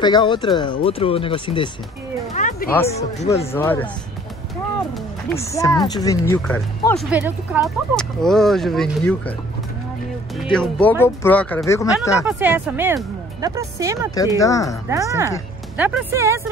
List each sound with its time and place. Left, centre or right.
0.0 s speech: centre
2.3 s music: left
2.7 s speech: centre
5.5 s speech: centre
7.0 s speech: centre
10.3 s speech: centre
12.3 s speech: centre
14.4 s speech: centre
14.9 s speech: centre